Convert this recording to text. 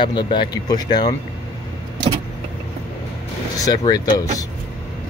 In the back, you push down to separate those.